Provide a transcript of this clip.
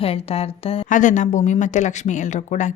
ಹೇಳ್ತಾ ಇರ್ತಾರೆ. ಅದನ್ನ ಭೂಮಿ ಮತ್ತೆ ಲಕ್ಷ್ಮಿ ಎಲ್ಲರೂ ಕೂಡ.